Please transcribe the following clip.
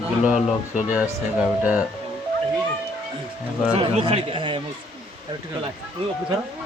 গুলো লোক চলে আসছে গাভীটা করার জন্য।